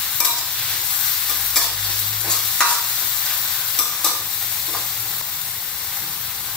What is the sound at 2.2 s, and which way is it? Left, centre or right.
Stir, centre.